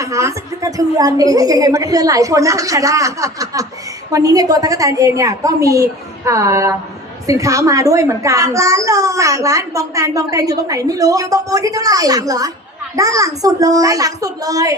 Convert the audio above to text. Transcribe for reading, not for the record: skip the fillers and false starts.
รู้สึกกระเทือน เอ๊ะยังไงมากระเทือนหลายคนนะคะพี่ดาด้า วันนี้เนี่ยตัวตั๊กแตนเองเนี่ยก็มี สินค้ามาด้วยเหมือนกัน ฝากร้านเลย ฝากร้านบองแตนบองแตนอยู่ตรงไหนไม่รู้ อยู่ตรงบูธที่เท่าไหร่ หลังเหรอ ด้านหลังสุดเลย ด้านหลังสุดเลย